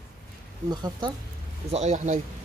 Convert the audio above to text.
ንኸፍታ፣ እዛ ቀያሕ ናይ።